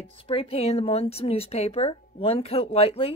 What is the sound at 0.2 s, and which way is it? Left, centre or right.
Speech, left.